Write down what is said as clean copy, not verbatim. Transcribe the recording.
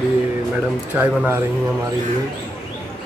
ये मैडम चाय बना रही हैं हमारे लिए।